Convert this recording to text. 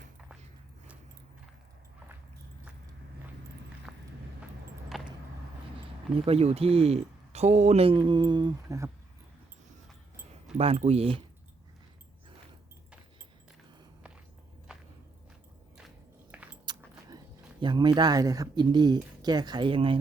นี่ก็อยู่ที่โทหนึ่งนะครับ บ้านกุเย ยังไม่ได้เลยครับ อินดี้แก้ไขยังไง